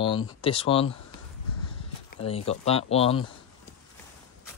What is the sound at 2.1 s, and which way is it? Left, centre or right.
Speech, centre.